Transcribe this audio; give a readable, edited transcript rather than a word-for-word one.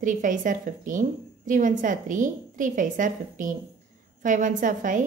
3 5 are 15, 3 1 are 3, 3 5 are 15, 5 1 are 5.